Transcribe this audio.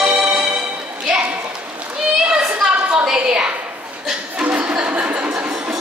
耶，你们是哪个朝代的呀？